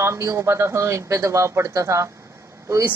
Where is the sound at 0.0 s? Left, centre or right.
Right.